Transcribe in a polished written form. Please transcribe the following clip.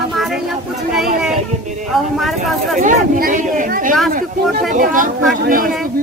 हमारे यहाँ कुछ नहीं है और हमारे पास रास्ता भी नहीं है, बांस की कोट है, दीवार फाट गई है।